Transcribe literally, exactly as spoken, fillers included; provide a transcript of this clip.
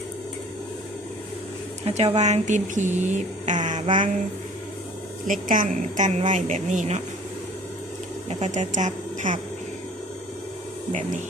เราจะวางตีนผีอ่าวาง เล็กกั้นกั้นไว้แบบนี้เนาะ แล้วก็จะจับพับ แบบนี้